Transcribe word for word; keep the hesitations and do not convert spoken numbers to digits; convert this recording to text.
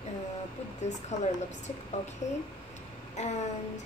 Uh, put this color lipstick, okay, and.